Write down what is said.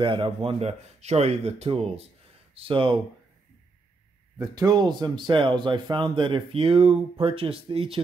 That I wanted to show you the tools. So the tools themselves, I found that if you purchased each of